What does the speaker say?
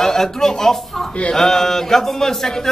A group of government sector.